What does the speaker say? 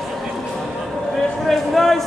През.